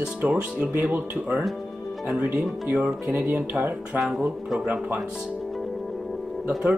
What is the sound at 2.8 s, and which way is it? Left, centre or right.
Speech, right.